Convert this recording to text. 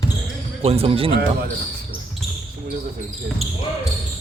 권성진인가? 아, 맞아. 26세 은퇴했어.